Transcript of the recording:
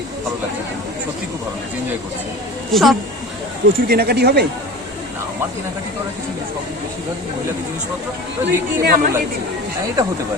ভালো লাগছে, সত্যি খুব ভালো লাগছে, এনজয় করছি। প্রচুর প্রচুর কেনাকাটি হবে। না, আমার কেনাকাটি করার কিছু নেই, সব বেশিরভাগই মহিলাদের জিনিসপত্র, তবে দেখতে ভালো লাগছে। হ্যাঁ, এটা হতে পারে।